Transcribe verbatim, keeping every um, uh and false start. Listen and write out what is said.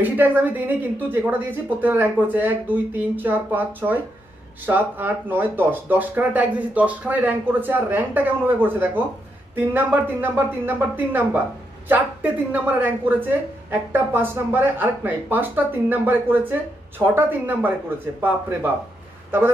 বেশি ট্যাক্স আমি দিইনি, কিন্তু যে কটা দিয়েছি প্রত্যেকটা র্যাঙ্ক করেছে। এক দুই তিন চার পাঁচ ছয় সাত আট নয় দশ, দশখানা ট্যাক্স দিয়েছি, দশখানায় র্যাঙ্ক করেছে। আর র্যাঙ্কটা কেমনভাবে করেছে দেখো, তিন নাম্বার তিন নাম্বার তিন নাম্বার তিন নাম্বার, চারটে তিন নাম্বারে র্যাঙ্ক করেছে, একটা পাঁচ নাম্বারে, আরেক নাই পাঁচটা তিন নাম্বারে করেছে, ছটা তিন নাম্বারে করেছে, বাপ রে বাপ। তারপরে।